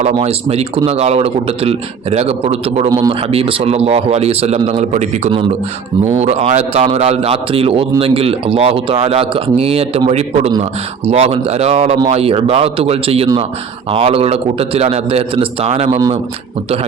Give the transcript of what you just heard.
ധാരാളമായി സ്മരിക്കുന്ന ആളുകളുടെ കൂട്ടത്തിൽ രേഖപ്പെടുത്തപ്പെടുമെന്ന് ഹബീബ് സല്ലല്ലാഹു അലൈഹി വസല്ലം തങ്ങൾ പഠിപ്പിക്കുന്നുണ്ട്. 100 ആയത്താണ് ഒരാൾ രാത്രിയിൽ ഓതുന്നെങ്കിൽ അള്ളാഹു തആലാക്ക് അങ്ങേയറ്റം വഴിപ്പെടുന്ന, അള്ളാഹു ധാരാളമായി ഇബാദത്തുകൾ ചെയ്യുന്ന ആളുകളുടെ കൂട്ടത്തിലാണ് അദ്ദേഹത്തിന്റെ സ്ഥാനമെന്ന് മുത്തു.